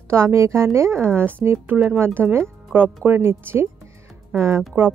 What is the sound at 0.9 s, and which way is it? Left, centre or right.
A woman's voice, right.